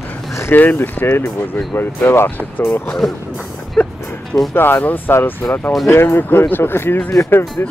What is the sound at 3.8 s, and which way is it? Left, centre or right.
Music, centre.